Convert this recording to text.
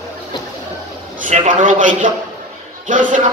Second row by Jack. Jersey.